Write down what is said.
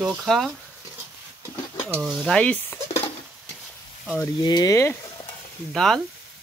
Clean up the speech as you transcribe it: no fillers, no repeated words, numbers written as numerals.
चोखा और राइस और ये दाल।